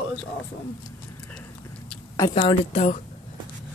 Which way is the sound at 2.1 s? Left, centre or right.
Centre.